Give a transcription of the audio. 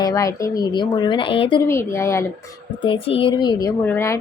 ദയവായിട്ട് ഈ വീഡിയോ മുഴുവൻ, ഏതൊരു വീഡിയോ ആയാലും പ്രത്യേകിച്ച് ഈ ഒരു വീഡിയോ മുഴുവനായിട്ട്.